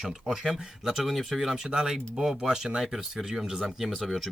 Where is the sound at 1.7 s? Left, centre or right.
Centre.